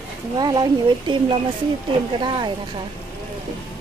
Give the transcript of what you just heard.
สมมติว่าเราหิวไอติมเรามาซื้อไอติมก็ได้นะคะ